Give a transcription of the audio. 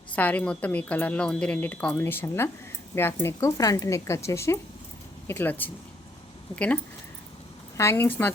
శారీ మొత్తం ఈ కలర్లో ఉంది రెండింటి కాంబినేషన్లో. Back neck, front neck వచ్చేసి ఇట్లా వచ్చింది. ఓకేనా? హ్యాంగింగ్స్ మాత్రం.